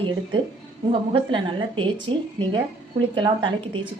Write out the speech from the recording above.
எடுத்து உங்கள் முகத்தில் நல்லா தேய்ச்சி நீங்கள் குளிக்கலாம், தலைக்கு தேய்ச்சி.